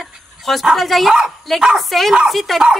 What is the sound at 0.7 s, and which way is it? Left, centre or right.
Speech, centre.